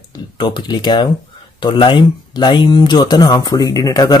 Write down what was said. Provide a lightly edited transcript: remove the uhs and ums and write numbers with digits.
Topic लेके आया हूँ। तो लाइम जो होता है ना हार्मफुल इंग्रेडिएंट, अगर